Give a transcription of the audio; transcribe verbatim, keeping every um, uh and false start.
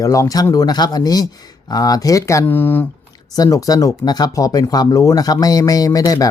ดี๋ยวลองชั่งดูนะครับ อันนี้ test กัน สนุกสนุกนะครับ พอเป็นความรู้นะครับ ไม่ไม่ไม่ได้แบบ